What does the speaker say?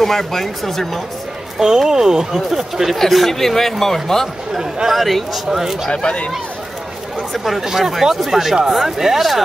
Tomar banho com seus irmãos? Oh! Tipo, ele é filho. Sibling não é irmão, irmã? Parente. É parente. Quando você parou de tomar banho com seus parentes? Era?